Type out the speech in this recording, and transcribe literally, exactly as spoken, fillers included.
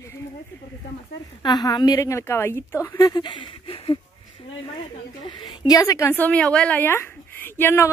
Elegimos este porque está más cerca. Ajá, miren el caballito. Ya se cansó mi abuela ya. Ya no.